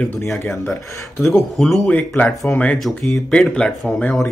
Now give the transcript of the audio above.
दुनिया के अंदर। तो देखो, हुलू एक प्लेटफॉर्म है जो कि पेड प्लेटफॉर्म है और।